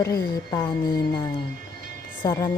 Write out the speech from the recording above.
Pāṇinaṃ saraṇaṃ.